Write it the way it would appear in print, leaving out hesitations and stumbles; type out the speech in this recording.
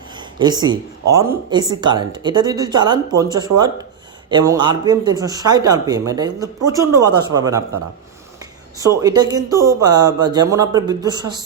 AC on AC current. এটা যদি চালান 50 ওয়াট এবং আরপিএম 360 আরপিএম, এটা কিন্তু প্রচণ্ড বাতাস পাবেন আপনারা। সো এটা কিন্তু যেমন আপনার বিদ্যুৎ।